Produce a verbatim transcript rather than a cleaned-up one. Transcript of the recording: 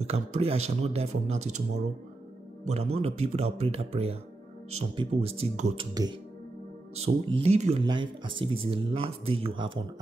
We can pray, I shall not die from now till tomorrow. But among the people that will pray that prayer, some people will still go today. So live your life as if it's the last day you have on earth.